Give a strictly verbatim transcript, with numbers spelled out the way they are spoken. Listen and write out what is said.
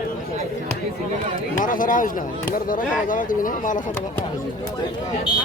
মারা সারা হইস না, এবার ধরা সারা যাওয়া দিবি না, মারা সারা।